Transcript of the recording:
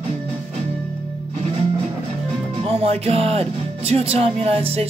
Oh my god! Two-time United States